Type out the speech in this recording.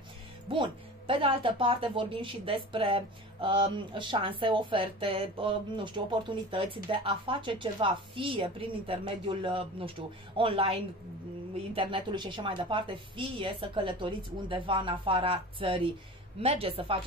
Bun, pe de altă parte vorbim și despre șanse, oferte, nu știu, oportunități de a face ceva, fie prin intermediul, nu știu, online, internetului și așa mai departe, fie să călătoriți undeva în afara țării. Merge să faceți.